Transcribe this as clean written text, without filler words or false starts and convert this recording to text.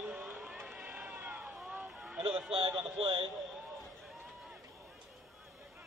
Another flag on the play.